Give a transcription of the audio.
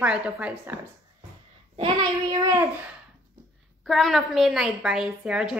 5 out of 5 stars. Then I reread Crown of Midnight by Sarah J.